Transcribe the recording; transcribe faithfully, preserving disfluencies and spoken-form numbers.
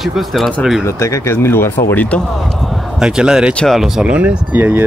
Chicos, te vas a la biblioteca, que es mi lugar favorito. Aquí a la derecha a los salones y ahí.